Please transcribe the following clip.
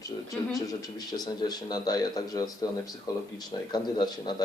Czy rzeczywiście sędzia się nadaje także od strony psychologicznej, kandydat się nadaje.